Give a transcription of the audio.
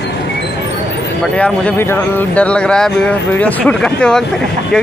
But यार मुझे भी डर लग रहा है वीडियो शूट करते वक्त।